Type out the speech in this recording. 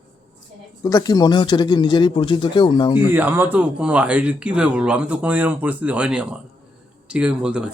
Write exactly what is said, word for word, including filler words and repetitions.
দাদা, কি মনে হচ্ছে, এটা কি নিজেরই পরিচিত কেউ না অন্য? কি, আমার তো কোনো আইডিয়া, কীভাবে বলবো, আমি তো কোনো এরকম পরিস্থিতি হয়নি আমার, ঠিক আমি বলতে পারছি।